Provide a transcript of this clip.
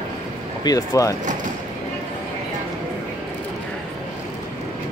I'll be the front.